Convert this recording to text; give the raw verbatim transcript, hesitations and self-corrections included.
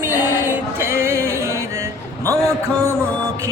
মিথ্যের মুখোমুখি।